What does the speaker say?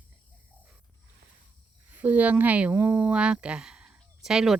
เฟืองให้งัวกะ ใช้รถ